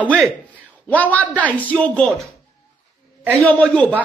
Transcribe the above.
Away. Wọ́n wá dà yín sí, oh God. Ẹ̀yin ọmọ Yorùbá.